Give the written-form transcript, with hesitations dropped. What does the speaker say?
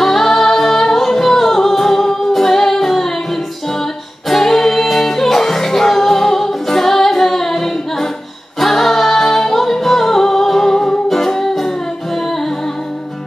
I wanna know when I can start taking it slow, 'cause I've had enough. I wanna know when I can.